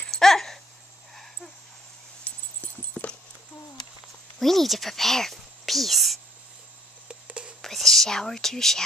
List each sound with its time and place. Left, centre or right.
0.0 s a sound: centre
1.1 s dog: centre
2.2 s dog: left
4.4 s speech: centre
7.1 s a sound: right
7.6 s speech: centre